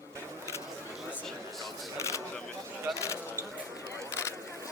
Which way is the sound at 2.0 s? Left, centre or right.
Left.